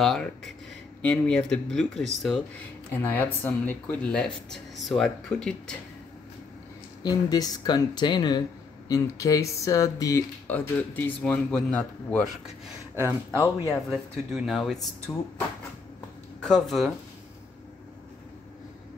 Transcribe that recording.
Dark, and we have the blue crystal, and I had some liquid left, so I put it in this container in case this one would not work. All we have left to do now is to cover.